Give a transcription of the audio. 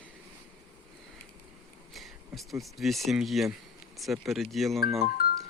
Ось тут дві сім'ї. Це переділена.